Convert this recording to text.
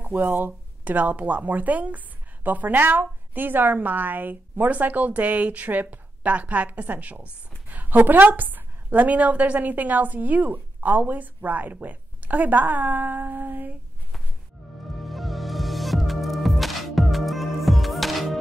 Will develop a lot more things, but for now, these are my motorcycle day trip backpack essentials. Hope it helps. Let me know if there's anything else you always ride with. Okay, bye.